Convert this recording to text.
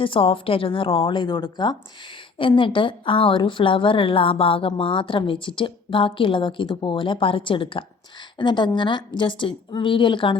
സോഫ്റ്റായിട്ടൊന്ന് role ചെയ്ത് കൊടുക്കുക. എന്നിട്ട് ആ ഒരു ഫ്ലവറുള്ള ആ ഭാഗം മാത്രം വെച്ചിട്ട് ബാക്കിയുള്ളതൊക്കെ ഇതുപോലെ പറിച്ചെടുക്കുക. എന്നിട്ടങ്ങനെ ജസ്റ്റ് വീഡിയോയിൽ കാണുന്ന.